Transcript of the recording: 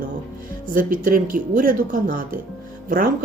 За підтримки уряду Канади в рамках.